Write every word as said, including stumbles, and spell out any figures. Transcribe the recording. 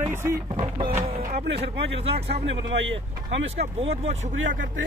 इसी अपने सरपंच रजाक साहब ने बनवाई है। हम इसका बहुत बहुत शुक्रिया करते हैं।